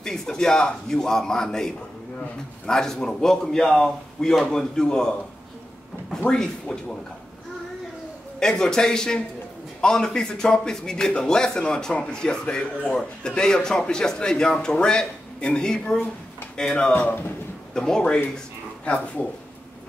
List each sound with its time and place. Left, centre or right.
0.0 s speech: centre
6.2 s speech: centre
8.4 s speech: centre
16.9 s speech: left
17.7 s speech: centre